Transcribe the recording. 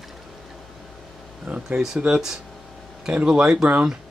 Okay, so that's kind of a light brown.